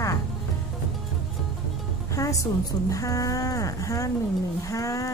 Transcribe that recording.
5005 5115